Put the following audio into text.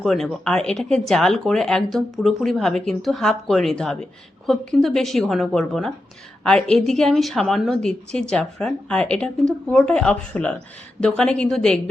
করে নেব। আর এটাকে জাল করে একদম পুরোপুরিভাবে কিন্তু হাফ করে নিতে হবে, খুব কিন্তু বেশি ঘন করব না। আর এদিকে আমি সামান্য দিচ্ছি জাফরান, আর এটা কিন্তু পুরোটাই অপশনাল। দোকানে কিন্তু দেখবে।